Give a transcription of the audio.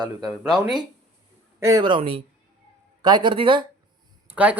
चालू आहे काय? ब्राउनी, ए ब्राउनी, काय करते का काय?